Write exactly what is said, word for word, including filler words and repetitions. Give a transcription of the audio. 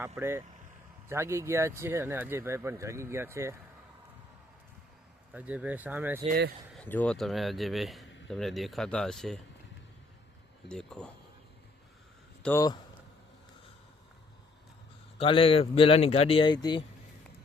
આપણે જાગી ગયા છીએ અને અજયભાઈ પણ જાગી ગયા છે. અજયભાઈ સામે છે, જુઓ તમે, અજયભાઈ તમને દેખાતા હશે, દેખો. તો કાલે બેલાની ગાડી આવી હતી.